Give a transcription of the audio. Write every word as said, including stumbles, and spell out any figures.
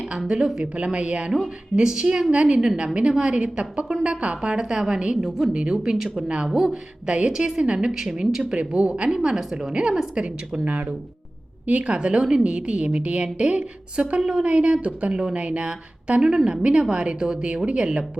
అందులో విఫలమయ్యాను. నిశ్చయంగా నిన్ను నమ్మిన వారిని తప్పకుండా కాపాడతావని నువ్వు నిరూపించుకున్నావు. దయచేసి నన్ను క్షమించు ప్రభు అని మనసులోనే నమస్కరించుకున్నాడు. ఈ కథలోని నీతి ఏమిటి అంటే, సుఖంలోనైనా దుఃఖంలోనైనా తనను నమ్మిన వారితో దేవుడు ఎల్లప్పుడూ.